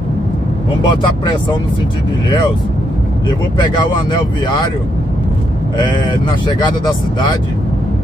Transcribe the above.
Vamos botar pressão no sentido de Ilhéus. Eu vou pegar o anel viário na chegada da cidade.